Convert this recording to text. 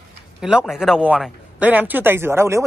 Cái lốc này, cái đầu bò này. Đây là em chưa tẩy rửa đâu, nếu mà.